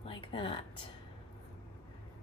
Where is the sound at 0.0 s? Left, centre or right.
Centre.